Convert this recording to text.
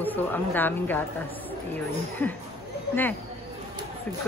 So, ang daming gatas. Ayun. Ne.